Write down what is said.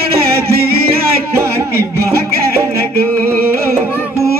जिया टाकी भागे लगो।